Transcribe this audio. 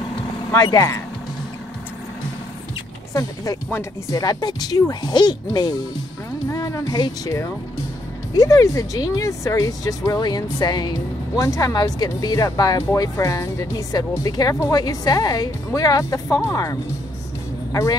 My dad. One time he said, I bet you hate me. Oh, no, I don't hate you. Either he's a genius or he's just really insane. One time I was getting beat up by a boyfriend and he said, well, be careful what you say. And we are at the farm. I ran.